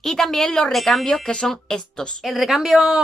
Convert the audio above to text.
Y también los recambios, que son estos. El recambio